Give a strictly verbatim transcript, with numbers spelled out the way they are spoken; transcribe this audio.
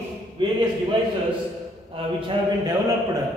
Various devices uh, which have been developed.